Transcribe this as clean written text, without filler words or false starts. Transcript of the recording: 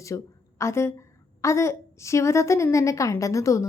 അത് അത് ശിവദത്തൻ ഇന്ന് എന്നെ കണ്ടെന്ന് തോന്നുന്നു.